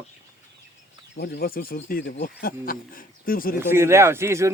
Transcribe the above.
มันจะว่า004แต่บ่ ตื้มสุด ซื้อแล้ว40